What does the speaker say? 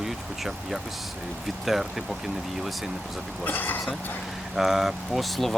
Хоча б якось відтерти, поки не в'їлося і не запеклося це все. По словам.